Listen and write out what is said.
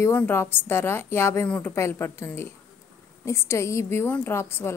బివోన్ drops ధర 53 రూపాయలు పడుతుంది. నెక్స్ట్ ఈ బివోన్ డ్రాప్స్ వల్ల.